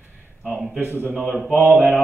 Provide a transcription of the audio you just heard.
This is another ball that